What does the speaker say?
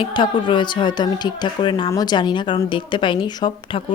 ঠাকুর রয়েছে, হয়তো আমি ঠিকঠাক করে নামও জানি না, কারণ দেখতে পাইনি সব ঠাকুর।